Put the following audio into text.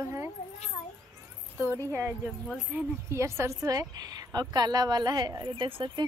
है तोरी है, जो बोलते हैं ना पियर सरसों है और काला वाला है। और देख सकते हैं।